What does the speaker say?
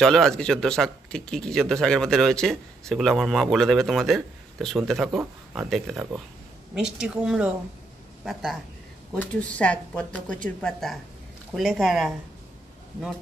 চলো আজকে 14 শাক ঠিক কী কী 14 শাকের মধ্যে রয়েছে সেগুলো আমার মা বলে দেবে তোমাদের, তো শুনতে থাকো আর দেখতে থাকো। মিষ্টি কুমড়ো পাতা, কচুর শাক, পদ্ম কচুর পাতা, কুলেখাড়া,